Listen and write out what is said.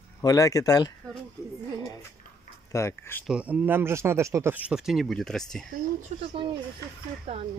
Hola, ¿qué tal? Так, что? Нам же ж надо что-то, что в тени будет расти. Да ничего такого не вижу, все с цветами.